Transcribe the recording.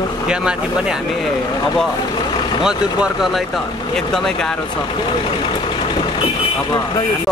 त्यहाँमाथि पनि हामी अब मजदुर वर्गलाई त एकदमै गाह्रो छ। अब।